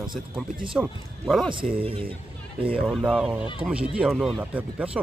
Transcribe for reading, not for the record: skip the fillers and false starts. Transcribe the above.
Dans cette compétition. Voilà, c'est. Et on a, comme j'ai dit, hein, on a peur de personne.